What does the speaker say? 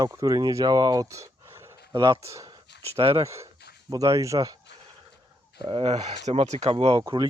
Który nie działa od lat 4 bodajże. Tematyka była o królikach.